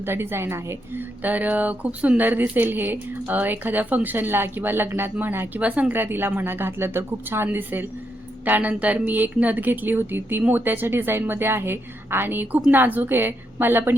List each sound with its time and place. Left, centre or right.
0.0 s speech: right
1.2 s speech: right
5.5 s a woman's voice: right
6.0 s speech: right